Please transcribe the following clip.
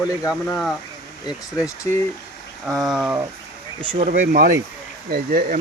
ગામના એક શ્રેષ્ઠી ઈશ્વરભાઈ માળી કે જે.